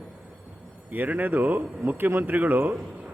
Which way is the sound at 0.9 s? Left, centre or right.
Right.